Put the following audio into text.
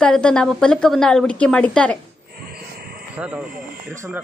ಸರ್ಕಾರದ ನಾಮಫಲಕವನ್ನು ಅಳವಡಿಕೆ ಮಾಡಿದ್ದಾರೆ. ಸರ್, ನಾವು ಇರಿಕಸಂದ್ರ.